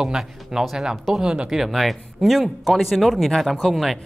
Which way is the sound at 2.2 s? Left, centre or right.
Centre.